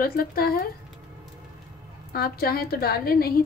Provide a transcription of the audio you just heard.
लगता है, आप चाहें तो डाल लें, नहीं।